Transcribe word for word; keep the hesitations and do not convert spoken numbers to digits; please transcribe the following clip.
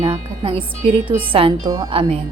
Anak at ng Espiritu Santo. Amen.